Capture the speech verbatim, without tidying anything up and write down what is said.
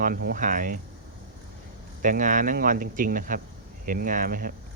อนหูหาย แต่งานั้นงอนจริง ๆ นะครับ เห็นงาไหมครับ?